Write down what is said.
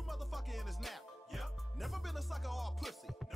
Motherfucker in his nap. Yep. Never been a sucker or a pussy.